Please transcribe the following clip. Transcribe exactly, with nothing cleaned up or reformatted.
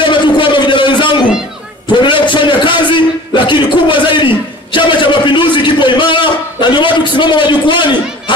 Tu kwamba vijana wenzangu, tuendelee kufanya kazi, lakini kubwa zaidi Chama cha Mapinduzi kipo imara, na ndio watu tukisimama majukwani.